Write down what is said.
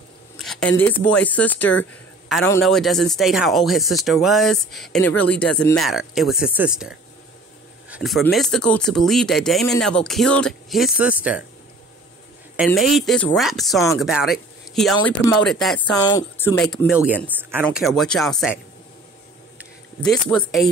And this boy's sister, I don't know, it doesn't state how old his sister was, and it really doesn't matter. It was his sister. And for Mystikal to believe that Damon Neville killed his sister and made this rap song about it, he only promoted that song to make millions. I don't care what y'all say. This was a